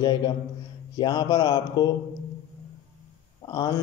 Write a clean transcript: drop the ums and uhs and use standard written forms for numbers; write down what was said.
जाएगा। यहाँ पर आपको।